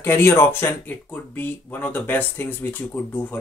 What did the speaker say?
Career option, it could be one of the best things which you could do for